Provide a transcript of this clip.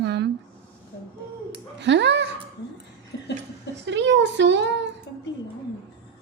Ma'am? Ha? Seryoso? Konti lang.